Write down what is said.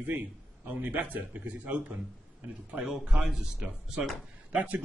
only better because it's open and it'll play all kinds of stuff. So that's a